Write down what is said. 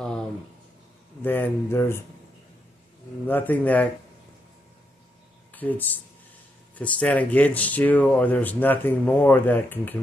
Then there's nothing that could stand against you, or there's nothing more that can